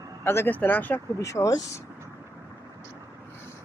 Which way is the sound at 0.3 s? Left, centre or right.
Left.